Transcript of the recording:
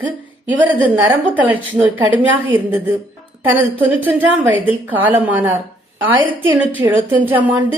இவரது நரம்பு தளர்ச்சி நோய் கடுமையாக இருந்தது. தனது 91ஆம் வயதில் காலமானார். 1871ஆம் ஆண்டு.